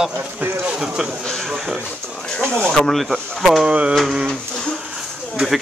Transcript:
Kommer det lite. Du fick.